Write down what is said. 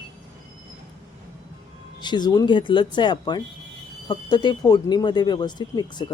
शिजवून घेतलंच आहे आपण, फक्त ते फोडणीमध्ये व्यवस्थित मिक्स.